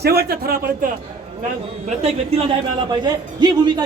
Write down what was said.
शेवटच्या थरापर्यंत प्रत्येक व्यक्तीला न्याय मिळाला पाहिजे, ही भूमिका.